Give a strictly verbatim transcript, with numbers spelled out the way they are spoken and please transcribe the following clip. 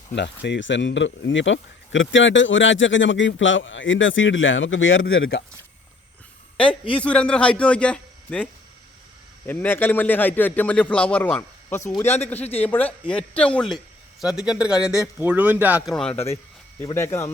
ഉണ്ടാ ഈ സെൻറ്റർ. ഇനിയിപ്പം കൃത്യമായിട്ട് ഒരാഴ്ചയൊക്കെ നമുക്ക് ഈ ഫ്ലവ ഇതിന്റെ സീഡില്ല, നമുക്ക് വേർതിരിച്ചെടുക്കാം. ഏ ഈ സൂര്യാന്തിയുടെ ഹൈറ്റ് നോക്കിയേ. ദേ, എന്നേക്കാളും വലിയ ഹൈറ്റും ഏറ്റവും വലിയ ഫ്ലവറുമാണ്. അപ്പോൾ സൂര്യാന്തി കൃഷി ചെയ്യുമ്പോൾ ഏറ്റവും കൂടുതൽ ശ്രദ്ധിക്കേണ്ട ഒരു കാര്യം എന്തേ, പുഴുവിന്റെ ആക്രമണമാണ് കേട്ടോ. ദേ ഇവിടെയൊക്കെ.